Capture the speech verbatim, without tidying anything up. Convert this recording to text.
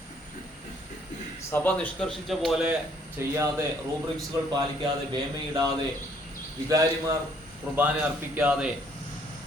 സഭ നിഷ്കർഷിച്ച പോലെ ചെയ്യാതെ, റൂബ്രിക്സുകൾ പാലിക്കാതെ, ബേമയിടാതെ, വികാരിമാർ കുർബാന അർപ്പിക്കാതെ.